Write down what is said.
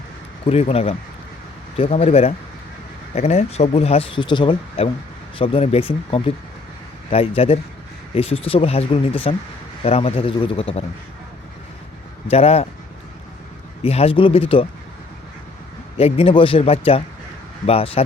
কুড়িকোনা গ্রাম। প্রিয় খামারি ভাইরা, এখানে সবগুলো হাঁস সুস্থ সবল এবং সব ধরনের ভ্যাকসিন কমপ্লিট। তাই যাদের এই সুস্থ সবল হাঁসগুলো নিতে চান তারা আমাদের সাথে যোগাযোগ করতে পারেন। যারা এই হাঁসগুলো ব্যতীত একদিনে বয়সের বাচ্চা বা 7